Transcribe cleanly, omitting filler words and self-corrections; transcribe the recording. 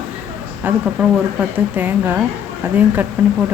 அதுக்கப்புறம் ஒரு 10 தேங்காய் அதையும் கட் பண்ணி போட்டு.